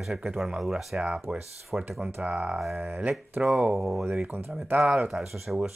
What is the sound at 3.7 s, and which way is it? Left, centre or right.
Speech, centre.